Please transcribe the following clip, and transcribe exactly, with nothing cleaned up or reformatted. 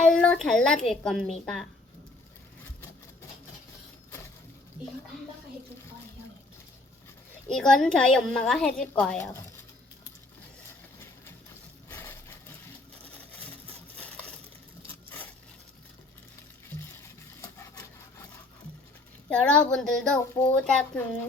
칼로 잘라줄 겁니다. 이건 엄마가 해줄 거예요. 이건 저희 엄마가 해줄 거예요. 여러분들도 모자.